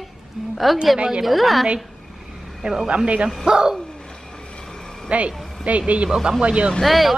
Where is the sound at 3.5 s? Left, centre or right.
Right.